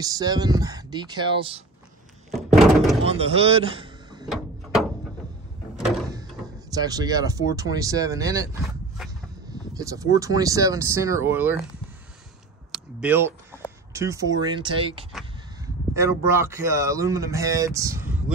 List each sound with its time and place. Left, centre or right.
0.0 s speech: centre
2.3 s thunk: centre
3.1 s speech: right
6.7 s speech: centre
9.5 s a sound: centre
10.1 s speech: centre
12.7 s a sound: centre
13.9 s speech: centre